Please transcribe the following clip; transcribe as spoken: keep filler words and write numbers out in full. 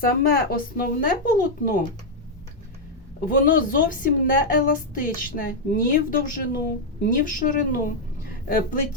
Саме основне полотно, воно зовсім не еластичне ні в довжину, ні в ширину. Е,